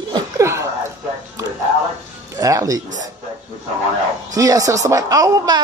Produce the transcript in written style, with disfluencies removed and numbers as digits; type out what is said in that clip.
Summer had sex with Alex. Alex. She had sex with someone else. She had sex with somebody. Oh my.